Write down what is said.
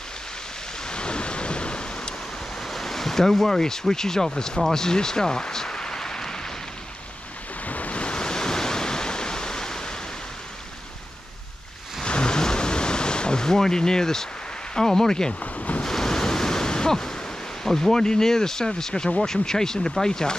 But don't worry, it switches off as fast as it starts. I was winding near this. Oh, I'm on again. Oh, I was winding near the surface because I watched them chasing the bait up.